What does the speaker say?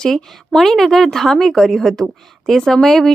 મણિનગર ધામે કર્યું હતું. તે સમયે.